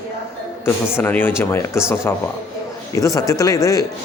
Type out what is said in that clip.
ക്രിസ്മസിന് അനുയോജ്യമായ ക്രിസ്മസ് പാപ്പ. ഇത് സത്യത്തിൽ ഇത്.